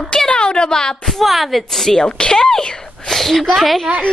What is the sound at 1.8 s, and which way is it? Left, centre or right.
Speech, centre.